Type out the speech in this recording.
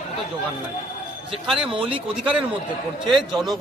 মতো যোগান নাই, যেখানে মৌলিক অধিকারের মধ্যে পড়ছে।